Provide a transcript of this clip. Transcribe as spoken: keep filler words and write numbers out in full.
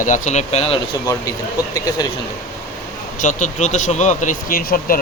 আঁচলের প্যানেল আর হচ্ছে body design, প্রত্যেকটা শাড়ি সুন্দর। যত দ্রুত সম্ভব আপনারা স্ক্রিনশট।